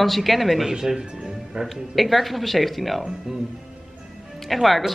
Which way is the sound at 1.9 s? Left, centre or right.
Centre.